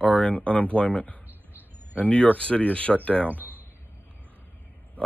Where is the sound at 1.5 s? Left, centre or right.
Right.